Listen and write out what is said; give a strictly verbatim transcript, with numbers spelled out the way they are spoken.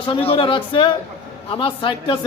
আসামি করে রাখছে আমার সাইডটা।